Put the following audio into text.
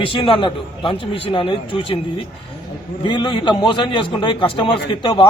Machine అన్నట్టు punch machine అనేది చూసింది. ఇది వీళ్ళు ఇట్లా మోసం చేసుకుంటే కస్టమర్స్కి ఇస్తే.